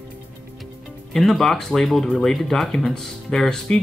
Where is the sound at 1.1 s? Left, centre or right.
Centre.